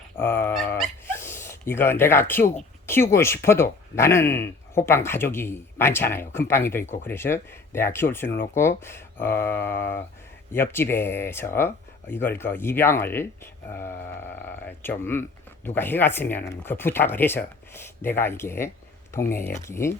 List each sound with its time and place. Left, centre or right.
0.2 s dog: centre
2.8 s speech: centre
6.8 s speech: left
7.1 s speech: centre